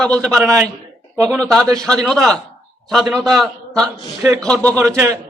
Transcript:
বলতে পারে নাই, কখনো তাদের স্বাধীনতা খর্ব করেছে।